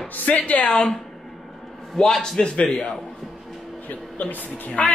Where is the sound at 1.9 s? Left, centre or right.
Centre.